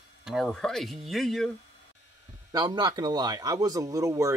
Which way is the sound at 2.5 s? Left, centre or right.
Centre.